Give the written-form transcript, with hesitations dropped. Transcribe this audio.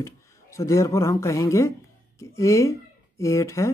So therefore हम कहेंगे कि ए 8 है।